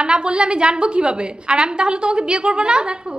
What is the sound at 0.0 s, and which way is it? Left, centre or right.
A woman's voice, right.